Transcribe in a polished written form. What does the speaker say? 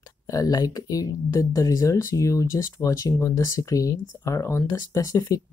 Like the results you just watching on the screens are on the specific